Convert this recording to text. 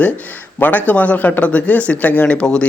வடக்கு வாசல் கட்டுறதுக்கு சித்தங்கேணி பகுதி.